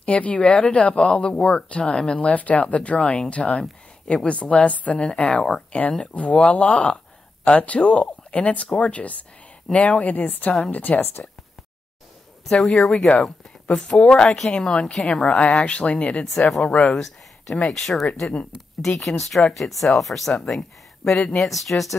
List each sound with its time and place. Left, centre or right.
0.0 s speech: left
2.2 s speech: left
12.4 s a woman's voice: centre; by 16.3 s left
16.3 s a woman's voice: centre
16.6 s speech: centre
16.9 s a woman's voice: centre